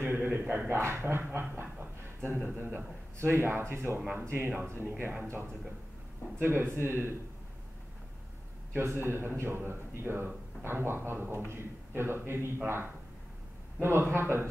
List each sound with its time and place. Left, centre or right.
0.0 s a sound: right
0.7 s a man's voice: right
6.3 s a man's voice: right
8.7 s a man's voice: right